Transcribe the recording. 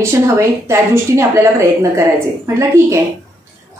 हवे, त्या दृष्टीने आपल्याला प्रयत्न करायचे. म्हटलं ठीक आहे.